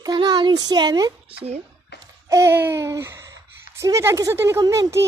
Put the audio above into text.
Canale insieme. Sì. E scrivete anche sotto nei commenti.